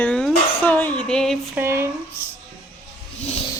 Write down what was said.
ಕೆಲಸ ಇದೆ ಫ್ರೆಂಡ್ಸ್.